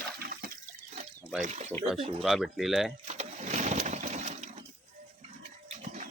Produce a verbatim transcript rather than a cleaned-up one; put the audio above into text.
बाबा, एक छोटा शिवरा भेटलेला आहे.